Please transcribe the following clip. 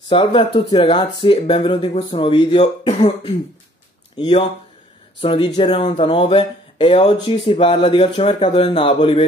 Salve a tutti ragazzi e benvenuti in questo nuovo video. Io sono DJR99 e oggi si parla di calciomercato del Napoli.